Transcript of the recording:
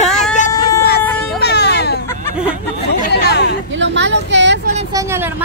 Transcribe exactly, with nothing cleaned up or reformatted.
Y lo malo que eso le enseña al hermano.